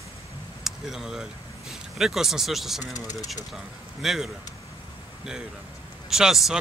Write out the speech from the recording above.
Idemo dalje. Rekao sam sve što sam imao reći o tome. Ne vjerujem. Ne vjerujem. Čast.